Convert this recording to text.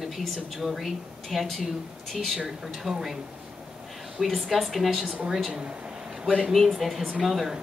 A piece of jewelry, tattoo, t-shirt, or toe ring. We discuss Ganesh's origin, what it means that his mother,